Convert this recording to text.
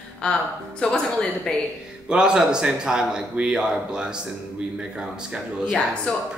So it wasn't really a debate. But also at the same time, like, we are blessed and we make our own schedules. Yeah, so.